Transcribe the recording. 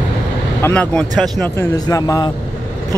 I'm not going to touch nothing. It's not my